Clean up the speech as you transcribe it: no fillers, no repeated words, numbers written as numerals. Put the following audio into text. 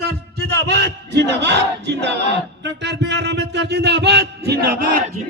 जिंदाबाद जिंदाबाद जिंदाबाद। Doctor BR Ambedkar जिंदाबाद जिंदाबाद।